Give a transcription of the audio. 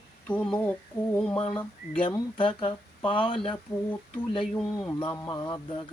നോക്കൂ മണം ഗന്ധക പാല പൂത്തുലയുന്ന മാദക.